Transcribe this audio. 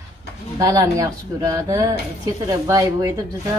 Balani yaxshi ko'radi. Setra boy deb juda.